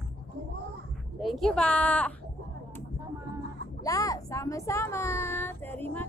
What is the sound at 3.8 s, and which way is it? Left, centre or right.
A child's voice, centre.